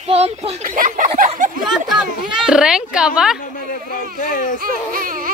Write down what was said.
Pompa. Yo también. Renca va. No me defraudes.